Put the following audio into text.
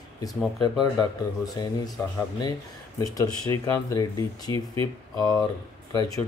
इस मौके पर डॉक्टर हुसैनी साहब ने mister Shrikant Reddy chief whip और रायचूर।